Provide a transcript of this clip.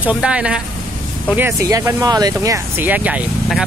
ชมได้นะฮะ ตรงนี้สี่แยกบ้านหม้อเลยตรงเนี้ยสี่แยกใหญ่นะครับ